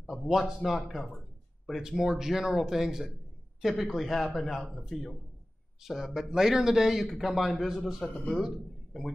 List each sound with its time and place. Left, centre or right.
0.0 s speech: centre
1.7 s a man's voice: centre